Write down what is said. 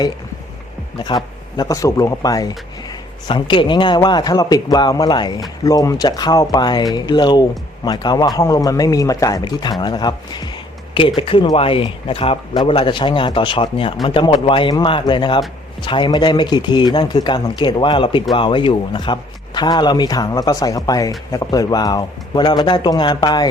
นะครับ แล้วก็สูบลมเข้าไป สังเกตง่ายๆว่าถ้าเราปิดวาล์วเมื่อไหร่ ลมจะเข้าไปเร็วหมายความว่าห้องลมมันไม่มีมาจ่ายมาที่ถังแล้วนะครับ เกจจะขึ้นไวนะครับ แล้วเวลาจะใช้งานต่อช็อตเนี่ยมันจะหมดไวมากเลยนะครับ ใช้ไม่ได้ไม่กี่ที นั่นคือการสังเกตว่าเราปิดวาล์วไว้อยู่นะครับ ถ้าเรามีถังเราก็ใส่เข้าไปแล้วก็เปิดวาล์วเวลาเราได้ตัวงานไป